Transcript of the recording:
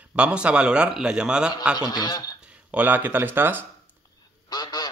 Vamos a valorar la llamada a continuación. Hola, ¿qué tal estás? Bien, bien.